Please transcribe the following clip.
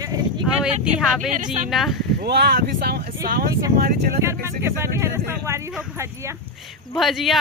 अउ एती हावे जीना। वाह, अभी सावन सोमवारी चलत हे, कैसे कैसे बनी हरे संगवारी हो भजिया। भजिया।